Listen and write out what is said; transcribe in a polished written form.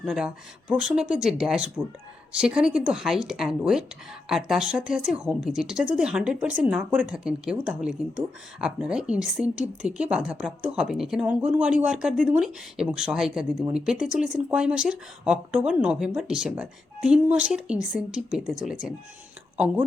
আপনারা পোষণ অ্যাপের যে ড্যাশবোর্ড, সেখানে কিন্তু height and wait আর তার সাথে আছে হোম ভিজিট। এটা যদি 100% না করে থাকেন কেউ, তাহলে কিন্তু আপনারা ইনসেন্টিভ থেকে বাধাপ্রাপ্ত হবেন। এখানে অঙ্গনওয়াড়ি ওয়ার্কার দিদিমণি এবং সহায়িকা দিদিমণি পেতে চলেছেন কয় মাসের? October, November, December, 3 মাসের ইনসেন্টিভ পেতে চলেছেন।